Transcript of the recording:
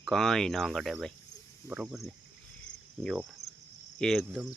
કાંઈ ના ઘટે ભાઈ, બરોબર ને? જો એકદમ.